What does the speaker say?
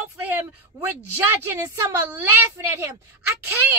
For him, we're judging and some are laughing at him. I can't.